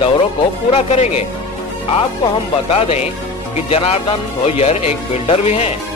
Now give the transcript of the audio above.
दौरों को पूरा करेंगे। आपको हम बता दें कि जनार्दन भोयर एक बिल्डर भी हैं।